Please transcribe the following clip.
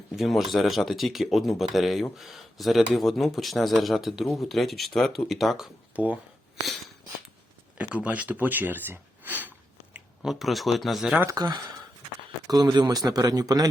Він може заряджати тільки одну батарею. Зарядив одну, починає заряджати другу, третю, четверту і так як ви бачите, по черзі. От происходить у нас зарядка. Коли ми дивимося на передню панель,